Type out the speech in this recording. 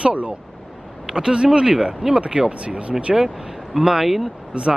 Solo. A to jest niemożliwe, nie ma takiej opcji, rozumiecie? Mein,